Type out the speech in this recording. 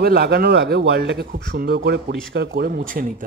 তবে লাগানোর আগে ওয়ালটাকে খুব সুন্দর করে পরিষ্কার করে মুছে নিতে।